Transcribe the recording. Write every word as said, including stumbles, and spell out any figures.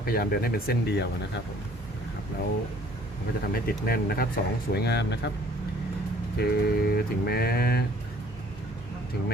พยายามเดินให้เป็นเส้นเดียวนะครับผมนะครับแล้วมันก็จะทำให้ติดแน่นนะครับสองสวยงามนะครับ คือถึงแม้ ถึงแม้